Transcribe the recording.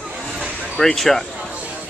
Great shot.